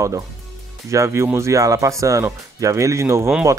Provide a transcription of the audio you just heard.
Já viu o Musiala passando. Já vem ele de novo. Vamos botar.